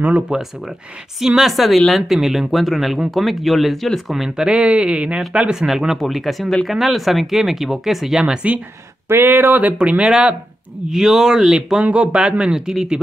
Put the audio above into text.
No lo puedo asegurar. Si más adelante me lo encuentro en algún cómic, yo les comentaré, tal vez en alguna publicación del canal. ¿Saben qué? Me equivoqué, se llama así. Pero de primera yo le pongo Batman Utility.